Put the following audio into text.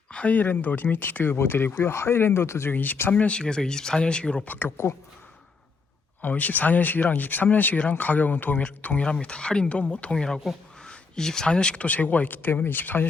하이랜더 리미티드 모델이고요. 하이랜더도 지금 23년식에서 24년식으로 바뀌었고 24년식이랑 23년식이랑 가격은 동일합니다. 할인도 뭐 동일하고 24년식도 재고가 있기 때문에 24년식.